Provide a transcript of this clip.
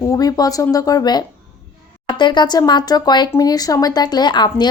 খুবই পছন্দ করবে। হাতের কাছে মাত্র কয়েক মিনিট সময় থাকলে আপনিও